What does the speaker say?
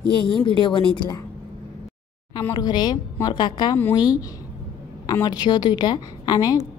ଇଏ ହିଁ ଭିଡ଼ିଓ ବନେଇଥିଲା। ଆମର୍ ଘରେ ମୋର୍ କାକା, ମୁଇଁ, ଆମର୍ ଝିଅ ଦୁଇଟା, ଆମେ।